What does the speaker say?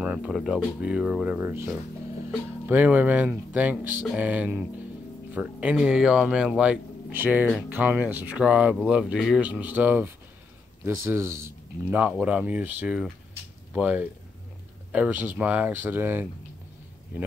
And put a double view or whatever. So, but anyway, man, thanks. And for any of y'all, man, like, share, comment, subscribe. I love to hear some stuff. This is not what I'm used to, but ever since my accident,